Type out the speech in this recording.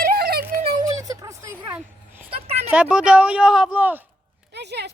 Реально, як ми на вулиці просто граємо. Стоп камеру. Це буде у нього влог. Нажеш.